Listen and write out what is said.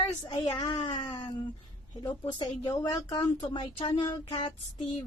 Ayan. Hello po sa inyo. Welcome to my channel, Cats TV.